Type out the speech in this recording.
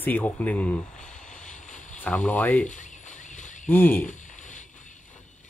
461 300 นี่